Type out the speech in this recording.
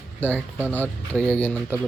That one or try again ಅಂತ.